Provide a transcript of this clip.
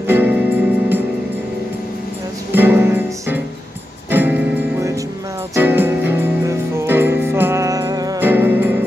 As wax which melted before the fire.